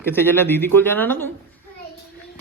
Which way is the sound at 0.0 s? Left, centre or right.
Centre.